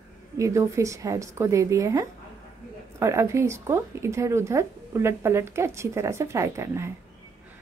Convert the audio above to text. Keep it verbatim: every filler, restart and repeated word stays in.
ये दो fish heads को दे दिए हैं और अभी इसको इधर उधर उलट पलट के अच्छी तरह से फ्राई करना है।